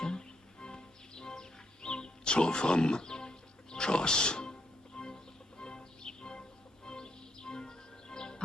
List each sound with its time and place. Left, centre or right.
0.0 s music: left